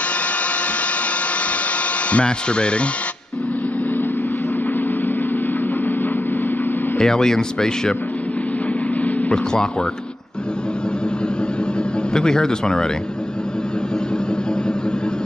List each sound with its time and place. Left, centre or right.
2.0 s speech: left
7.0 s speech: centre
9.3 s speech: centre
12.1 s speech: centre